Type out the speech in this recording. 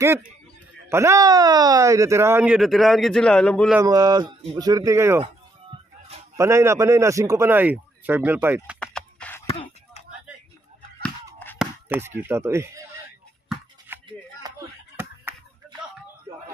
Kit. Panay! Natirahan gid sila. Alam bola, mga swerte kayo. Panay na, 5 panay. Serve Melpait. Tes kita to eh.